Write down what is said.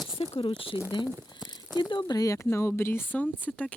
Все коротший день. І добре, як на обрій сонце так.